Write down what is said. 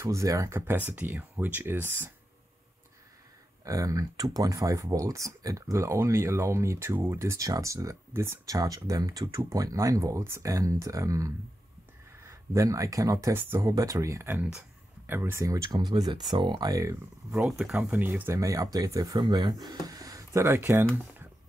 To their capacity, which is 2.5 volts. It will only allow me to discharge them to 2.9 volts, and then I cannot test the whole battery and everything which comes with it. So I wrote the company if they may update their firmware that I can